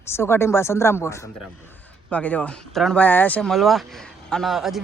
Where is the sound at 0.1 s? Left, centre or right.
Centre.